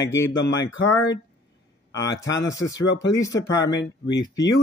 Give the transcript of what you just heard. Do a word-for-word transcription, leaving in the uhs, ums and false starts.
I gave them my card. Uh, Town of Cicero Police Department refused.